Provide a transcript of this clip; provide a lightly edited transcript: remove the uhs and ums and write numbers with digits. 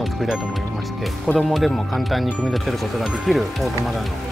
を作りたいと思いまして、子供でも簡単に組み立てることができるオートマタの。